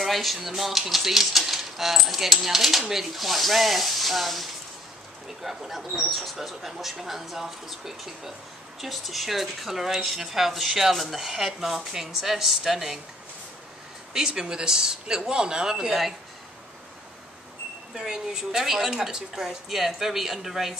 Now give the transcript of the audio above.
The markings these are getting now. These are really quite rare. Let me grab one out of the water. I suppose I'll go and wash my hands afterwards quickly, but just to show the coloration of how the shell and the head markings, they're stunning. These have been with us a little while now, haven't they? Very unusual to find captive bred. Yeah, very underrated.